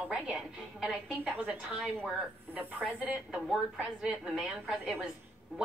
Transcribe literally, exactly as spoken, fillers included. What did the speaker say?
Reagan. And I think that was a time where the president, the word president, the man president, it was.